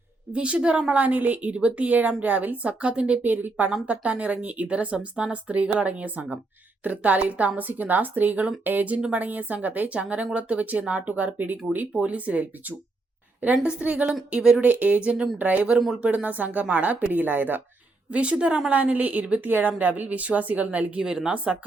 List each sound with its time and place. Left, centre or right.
0.3 s a woman's voice: centre
14.6 s a woman's voice: right
18.1 s a woman's voice: centre
21.0 s speech: centre